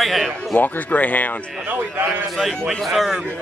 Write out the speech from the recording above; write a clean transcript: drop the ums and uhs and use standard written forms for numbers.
Greyhound. Walker's Greyhound. Like I say, we serve.